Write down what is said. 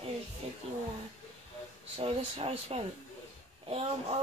51. So that's how I spell it.